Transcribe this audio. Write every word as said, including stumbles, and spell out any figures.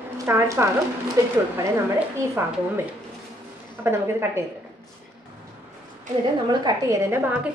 താഴ്ഭാഗം സ്ലിറ്റ് ഉൾപ്പെടെ നമ്മുടെ ഈ ഭാഗവും വരും. അപ്പം നമുക്കിത് കട്ട് ചെയ്തെടുക്കാം. എന്നിട്ട് നമ്മൾ കട്ട് ചെയ്തതിന്റെ ബാക്കി.